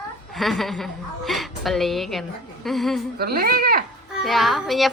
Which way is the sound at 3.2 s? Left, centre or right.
Right.